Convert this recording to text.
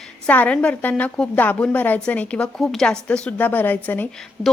सारण भरताना खूप दाबून भरायचं नाही किंवा खूप जास्तसुद्धा भरायचं नाही.